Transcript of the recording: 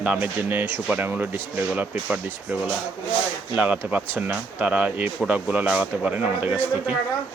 দামের জন্য super AMOLED ডিসপ্লেগুলো, paper ডিসপ্লেগুলো লাগাতে পারছেন না, তারা এই প্রোডাক্টগুলো লাগাতে পারেন আমাদের কাছ থেকে।